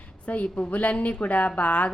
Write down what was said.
So ఈ పువ్వులన్నీ కూడా బాగా.